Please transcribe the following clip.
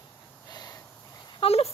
I'm gonna.